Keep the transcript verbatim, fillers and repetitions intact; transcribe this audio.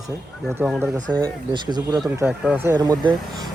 যেহেতু আমাদের কাছে বেশ কিছু পুরাতন ট্র্যাক্টর আছে, এর মধ্যে।